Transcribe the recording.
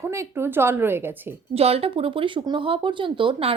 এখনও একটু জল রয়ে গেছে। জলটা পুরোপুরি শুকনো হওয়া পর্যন্ত।